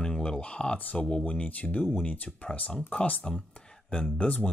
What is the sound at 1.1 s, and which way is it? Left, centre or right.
Speech, left.